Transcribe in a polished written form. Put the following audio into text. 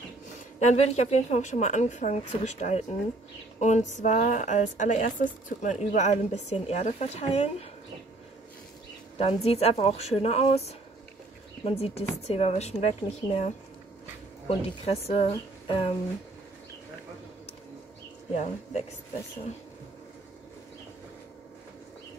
Dann würde ich auf jeden Fall schon mal anfangen zu gestalten. Und zwar als allererstes tut man überall ein bisschen Erde verteilen. Dann sieht es einfach auch schöner aus. Man sieht das Zewa-Wischen weg nicht mehr. Und die Kresse wächst besser.